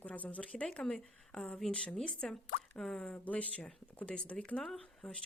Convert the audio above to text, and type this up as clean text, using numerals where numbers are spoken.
Разом з орхідейками в інше місце, ближче кудись до вікна.